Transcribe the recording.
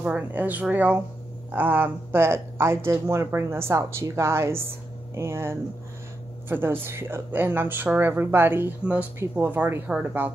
Over in Israel. But I did want to bring this out to you guys, and for those, and I'm sure everybody, most people have already heard about.